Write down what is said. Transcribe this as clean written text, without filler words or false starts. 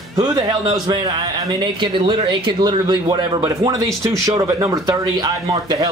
Who the hell knows, man? I mean, it could literally be whatever, but if one of these two showed up at number 30, I'd mark the hell